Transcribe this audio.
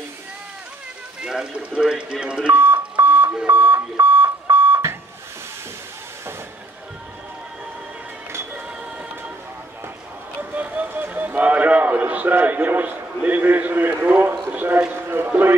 Jantje op 2, Kim op 3. 4. Maar daar gaan we, de strijd, jongens. Limburg is er weer door. De strijd is nummer 2.